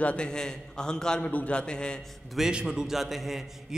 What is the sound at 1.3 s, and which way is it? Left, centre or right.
Speech, left.